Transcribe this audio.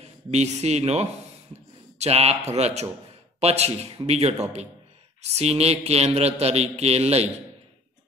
બીસીનો ચાપ રચો. પછી બીજો ટોપિક, સીને કેન્દ્ર તરીકે લઈ.